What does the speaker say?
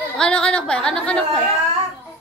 Qanoq, qanoq pai, qanoq, qanoq pai.